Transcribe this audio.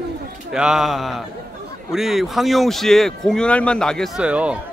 야, 우리 황희용 씨의 공연할 만 나겠어요.